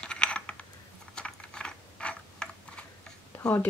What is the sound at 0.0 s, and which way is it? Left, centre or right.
Computer keyboard, centre.